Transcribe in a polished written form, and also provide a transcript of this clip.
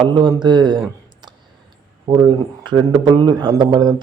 பல்லு வந்து ஒரு 2 பல்லு அந்த மாதிரி தான்.